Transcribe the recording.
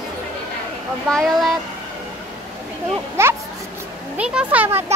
Or violet. That's because I'm at the